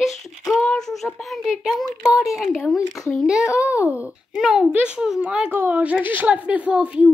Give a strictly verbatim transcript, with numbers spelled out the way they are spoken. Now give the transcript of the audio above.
This garage was abandoned, then we bought it and then we cleaned it up. No, this was my garage. I just left it for a few